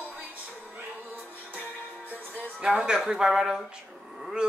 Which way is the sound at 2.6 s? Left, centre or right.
Centre.